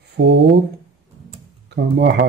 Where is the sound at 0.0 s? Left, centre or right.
Right.